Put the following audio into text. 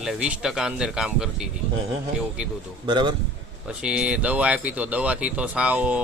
એટલે 20% અંદર કામ કરતી હતી એવું કીધું હતું. બરાબર. પછી દવા આપી તો દવાથી તો સાવ.